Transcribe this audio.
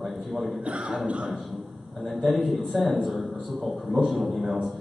Right? If you want to get that ad impression. And then dedicated sends are so-called promotional emails.